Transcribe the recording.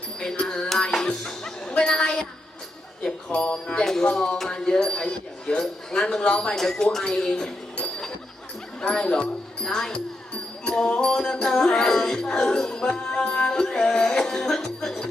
เป็นอะไร มึงเป็นอะไรอ่ะ เจ็บคองาน เจ็บคองานเยอะ ไอเสียงเยอะ งั้นมึงร้องไปเดี๋ยวกูไอเอง ได้เหรอ ได้ มองหน้าต่างข้างบ้าน